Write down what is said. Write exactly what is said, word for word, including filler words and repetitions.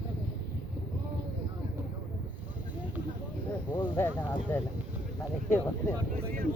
গোল দেয় না, হাত দেয় না, আরে।